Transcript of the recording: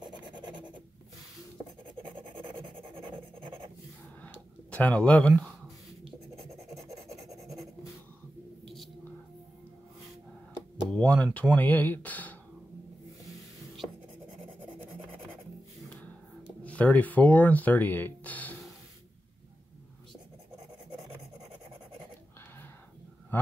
10, 11. 1 and 28. 34 and 38.